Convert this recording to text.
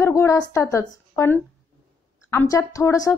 तर गोड असतातच, पण आमच्यात थोडंसं.